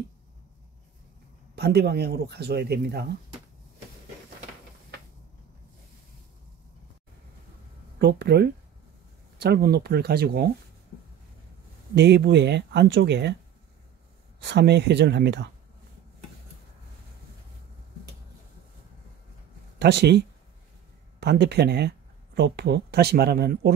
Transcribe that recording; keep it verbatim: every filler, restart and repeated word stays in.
반대 방향으로 가져와야 됩니다. 로프를, 짧은 로프를 가지고 내부의 안쪽에 삼 회 회전을 합니다. 다시 반대편에 로프, 다시 말하면 오른